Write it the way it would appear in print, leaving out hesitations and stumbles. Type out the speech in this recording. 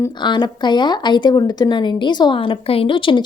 ఆనపకాయ అయితే వండుతున్నానండి. సో ఆనపకాయను చిన్న